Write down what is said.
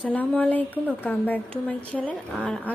আসসালামু আলাইকুম, welcome back to my channel. R.